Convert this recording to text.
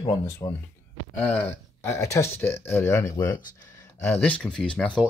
One, this one. I tested it earlier and it works. This confused me. I thought